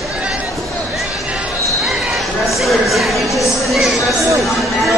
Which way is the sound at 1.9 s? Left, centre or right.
Centre.